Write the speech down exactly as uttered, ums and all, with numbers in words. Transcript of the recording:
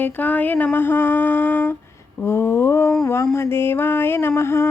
ఏకాయ నమః. ఓం వామదేవాయ నమః.